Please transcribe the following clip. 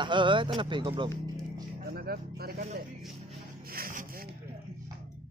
Heeh, eta nepi goblok. Karena kan tarikan deh.